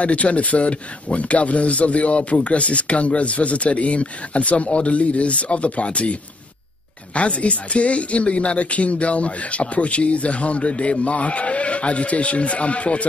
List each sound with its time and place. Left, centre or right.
0.0 s speech: left
7.2 s speech: left